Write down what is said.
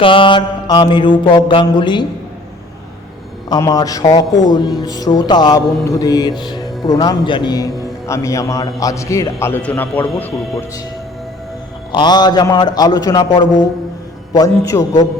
নমস্কার, আমি রূপক গাঙ্গুলি। আমার সকল শ্রোতা বন্ধুদের প্রণাম জানিয়ে আমি আমার আজকের আলোচনা পর্ব শুরু করছি। আজ আমার আলোচনা পর্ব পঞ্চগব্য।